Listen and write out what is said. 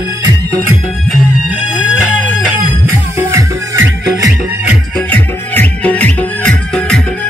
(no speech)